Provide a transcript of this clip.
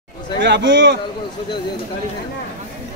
Abu.